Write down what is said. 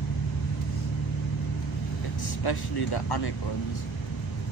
Especially the Alnwick ones.